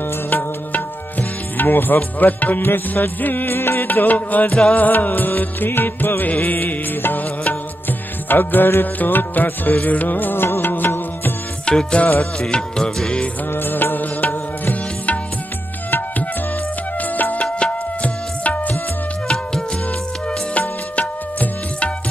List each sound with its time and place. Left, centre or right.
0.3 s music: left
11.6 s music: left
13.6 s music: left
17.2 s music: left
19.2 s music: centre
20.5 s music: left